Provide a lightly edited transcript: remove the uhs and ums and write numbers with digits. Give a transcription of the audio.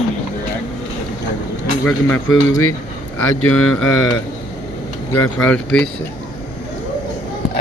I'm working my food review. I doing Godfather's Pizza.